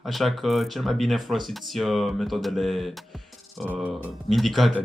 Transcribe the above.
Așa că cel mai bine folosiți metodele indicate.